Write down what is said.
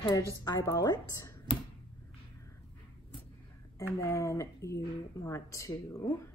Kind of just eyeball it. And then you want to